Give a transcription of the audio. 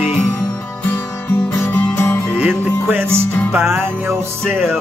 In the quest to find yourself.